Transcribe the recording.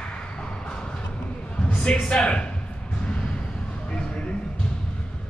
6-7. He's reading.